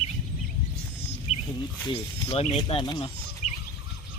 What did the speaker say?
ถึง400 เมตรได้มั้งเนาะ